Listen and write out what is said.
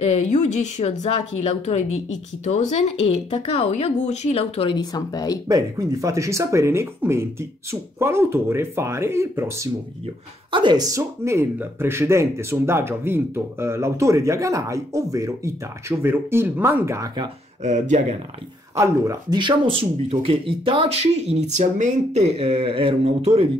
Yuji Shiozaki, l'autore di Ikkitousen, e Takao Yaguchi, l'autore di Sanpei. Bene, quindi fateci sapere nei commenti su quale autore fare il prossimo video. Adesso, nel precedente sondaggio ha vinto l'autore di Haganai, ovvero Itachi, ovvero il mangaka di Haganai. Allora, diciamo subito che Itachi inizialmente era un autore di